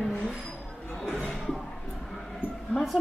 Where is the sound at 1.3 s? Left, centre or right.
Centre.